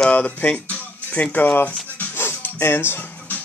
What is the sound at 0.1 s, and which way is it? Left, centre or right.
Speech, left.